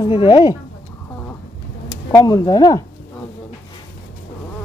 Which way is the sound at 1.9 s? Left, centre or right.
Centre.